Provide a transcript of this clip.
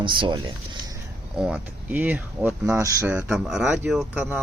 Консолі. От. І от наш там радіоканал.